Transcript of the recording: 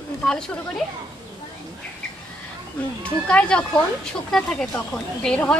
তাহলে শুরু করি। ঢুকায় যখন শুকনা থাকে তখন, বের হয়।